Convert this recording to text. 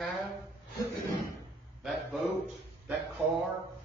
Have, that boat, that car,